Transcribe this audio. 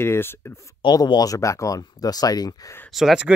All the walls are back on the siding. So that's good.